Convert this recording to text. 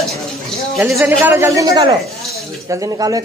जल्दी से निकालो, जल्दी निकालो, जल्दी निकालो।